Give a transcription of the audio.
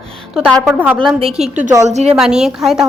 তো তারপর ভাবলাম দেখি একটু জলজিরে বানিয়ে খাই।